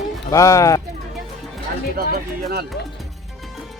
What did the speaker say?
Bye.